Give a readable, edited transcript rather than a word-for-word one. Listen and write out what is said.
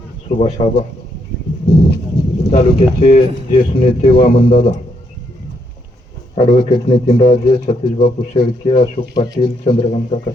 सुभाष आबा, तालुक्याचे ज्येष्ठ नेते वामनदादा, ॲडव्होकेट नितीन राजे, सतीश बापू शेळके, अशोक पाटील, चंद्रकांत काका.